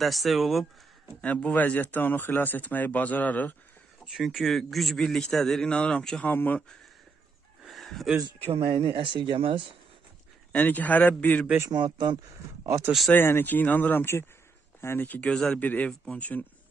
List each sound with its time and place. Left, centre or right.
0.0 s a man's voice: centre
1.2 s speech: centre
4.0 s a man's voice: centre
6.2 s speech: left
7.6 s chicken: centre
8.2 s speech: right
10.5 s speech: centre
11.7 s speech: right
12.6 s speech: right
13.1 s speech: left
15.2 s speech: centre
15.6 s speech: left